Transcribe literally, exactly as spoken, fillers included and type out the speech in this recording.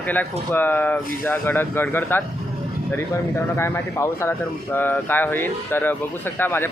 केला खूप अ, विजा गडक गडगडतात. तरी पण मित्रांनो, काय माहिती पाऊस आला तर अ, काय होईल. तर बघू शकता माझ्या.